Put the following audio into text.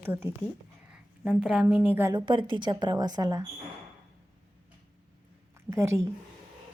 होती ती. नंतर आम्ही निघालो परतीच्या प्रवासाला घरी.